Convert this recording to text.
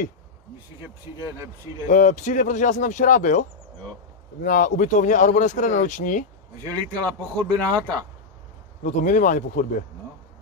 Myslíš, že přijde, nepřijde? Přijde, protože já jsem tam včera byl. Jo. Na ubytovně a dneska na noční. A že lítala po chodbě nahata. No to minimálně po chodbě. No.